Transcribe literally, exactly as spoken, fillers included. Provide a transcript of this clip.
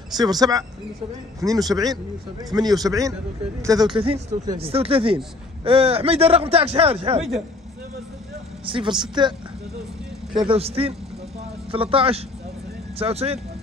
صفر سبعة اثنين وسبعين ثمانية وسبعين ثلاثة وثلاثين ستة وثلاثين. آه حميده الرقم تاعك شحال شحال؟ حميده صفر ستة ثلاثة وستين ثلاثة عشر تسعة وتسعين.